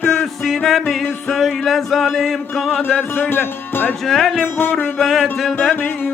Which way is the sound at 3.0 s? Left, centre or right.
Left.